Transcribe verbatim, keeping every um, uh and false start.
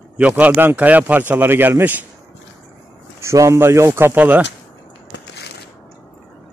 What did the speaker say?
Yukarıdan kaya parçaları gelmiş. Şu anda yol kapalı.